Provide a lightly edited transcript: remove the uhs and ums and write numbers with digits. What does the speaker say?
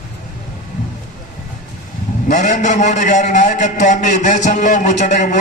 నరేంద్ర మోడీ గారి నాయకత్వాన్ని ఈ దేశంలో ముచ్చటగా.